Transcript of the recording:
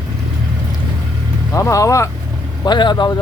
Ama hava bayağı dalgalı.